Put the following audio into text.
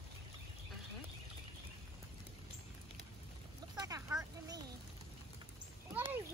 Looks like a heart to me. What are you?